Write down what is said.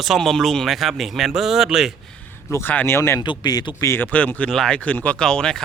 ซ่อมบำรุงนะครับนี่แมนเบิร์ดเลย ลูกค้าเหนียวแน่นทุกปี ทุกปีก็เพิ่มขึ้นหลายขึ้นกว่าเก่านะครั